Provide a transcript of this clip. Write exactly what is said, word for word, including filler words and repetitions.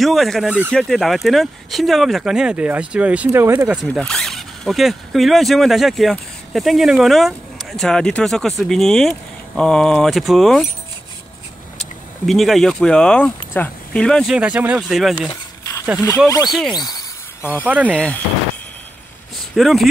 기어가 잠깐 나는데 기어할 때 나갈 때는 심작업을 잠깐 해야 돼요. 아쉽지만 심작업을 해야 될 것 같습니다. 오케이. 그럼 일반 주행만 다시 할게요. 자, 당기는 거는 자, 니트로 서커스 미니 어, 제품 미니가 이겼고요. 자, 일반 주행 다시 한번 해봅시다. 일반 주행. 자, 준비 고고싱. 어, 빠르네. 여러분.